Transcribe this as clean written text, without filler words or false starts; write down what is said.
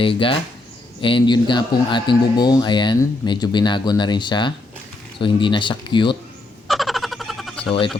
Bodega. And yun nga pong ating bubong, ayan, medyo binago na rin siya. So hindi na siya cute. So ito.